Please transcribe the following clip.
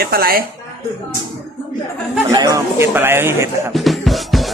ปลาไหล ปลาไหลว่าเก็ดปลาไหลไม่เห็ดนะครับ